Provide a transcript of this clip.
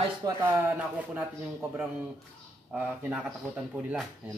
Ayos po at nakuha po natin yung kobrang kinakatakutan po nila. Ayan.